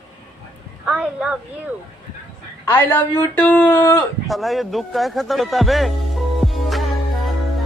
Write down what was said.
I love you. I love you too. साला ये दुख का खत्म होता बे।